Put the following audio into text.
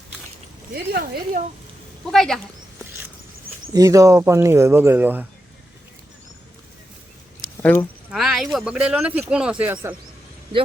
હેરિયો હેરિયો ફૂકાઈ જા. ઈ તો પણ નહીં હોય, બગડેલો હે. આવ્યો. હા, આવ્યો. બગડેલો નથી, કૂણો છે અસલ. જો.